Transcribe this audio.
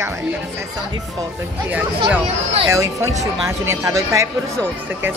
Galera, a sessão de foto aqui, ó. É o infantil, mas a Julinha tá doida pra ir pros outros. Isso aqui é